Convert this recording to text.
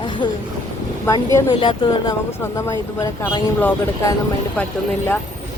വണ്ടിയൊന്നും ഇല്ലാത്തതുകൊണ്ട് നമുക്ക് സ്വന്തമായി ഇതുപോലെ കറങ്ങി വ്ളോഗ് എടുക്കാനൊന്നും വേണ്ടി പറ്റുന്നില്ല.